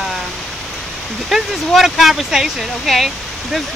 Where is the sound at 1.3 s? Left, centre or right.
Centre.